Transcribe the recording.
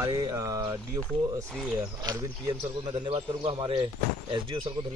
हमारे DFO Shri Arvind PM sir को मैं धन्यवाद करूंगा, हमारे SDO sir को।